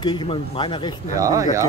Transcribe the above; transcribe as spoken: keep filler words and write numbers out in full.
Gehe ich mal mit meiner rechten Hand. Ja, ja.